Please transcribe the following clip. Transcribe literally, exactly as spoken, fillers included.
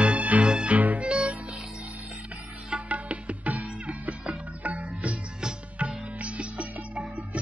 (no speech)